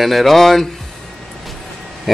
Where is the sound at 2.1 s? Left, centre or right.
Centre.